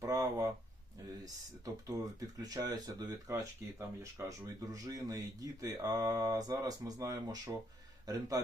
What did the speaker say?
Справа. Тобто підключаються до відкачки, там, я ж кажу, і дружини, і діти. А зараз ми знаємо, що рентабельність.